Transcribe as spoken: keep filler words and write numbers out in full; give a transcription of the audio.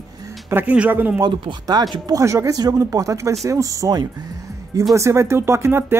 Pra quem joga no modo portátil, porra, jogar esse jogo no portátil vai ser um sonho. E você vai ter o toque na tela.